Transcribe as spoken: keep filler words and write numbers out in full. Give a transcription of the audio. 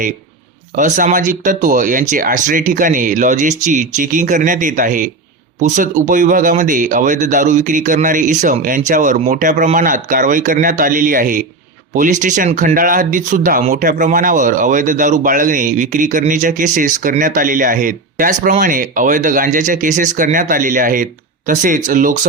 असामाजिक तत्व यांचे आश्रय ठिकाणे, लॉजेसची चेकिंग करण्यात येत आहे. पुसद उपविभागामध्ये अवैध दारू विक्री करणारे इसम यांच्यावर मोठ्या प्रमाणात कारवाई करण्यात आलेली आहे. पोलीस स्टेशन खंडाळा हद्दीत सुद्धा मोठ्या प्रमाणावर अवैध दारू बाळगणे, विक्री करण्याच्या केसेस करण्यात आलेल्या आहेत. त्याचप्रमाणे अवैध गांजाच्या केसेस करण्यात आलेल्या आहेत. तसेच लोकसभा.